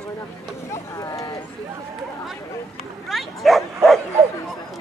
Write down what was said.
Right.